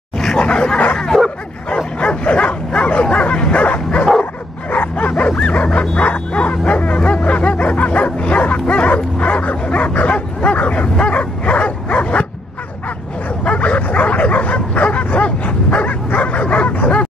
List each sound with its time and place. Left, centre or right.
0.4 s dog: left
2.0 s bow-wow: left
13.4 s bow-wow: left